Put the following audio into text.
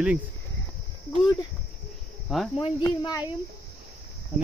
Feelings? Good. मन्दिरमा आयौँ।